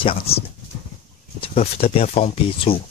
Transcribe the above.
这样子，这边封闭住。